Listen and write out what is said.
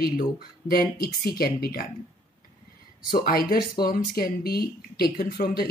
Low, then ICSI can be done. So either sperms can be taken from the